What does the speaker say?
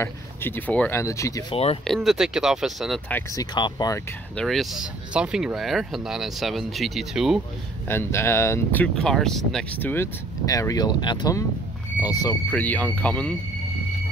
GT4 and a GT4. In the ticket office and the taxi car park, there is something rare, a 997 GT2, and then two cars next to it, Ariel Atom, also pretty uncommon.